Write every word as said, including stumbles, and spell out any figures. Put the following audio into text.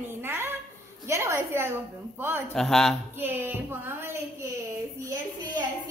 Ni nada. Yo le voy a decir algo a Pocho. Ajá. Que pongámosle que si él sigue así.